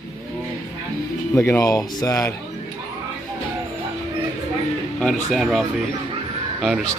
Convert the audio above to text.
Looking all sad. I understand, Ralphie. I understand.